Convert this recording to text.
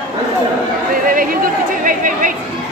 Wait, wait, wait, he'll do it. Wait, wait, wait.